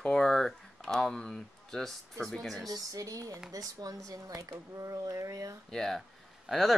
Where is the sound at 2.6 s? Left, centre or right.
Right.